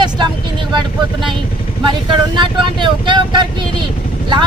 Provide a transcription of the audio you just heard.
Slum కిందికి పడిపోతున్నాయి. మరి ఇక్కడ ఉన్నటువంటి ఒకే ఒక్కరికి ఇది.